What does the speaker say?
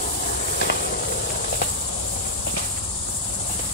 (no speech)